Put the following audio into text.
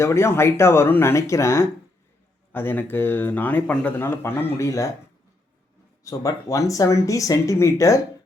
விடையும் ஹைட்டாக வரும்னு நினைக்கிறேன். அது எனக்கு நானே பண்ணுறதுனால பண்ண முடியல. So but 170 centimetre.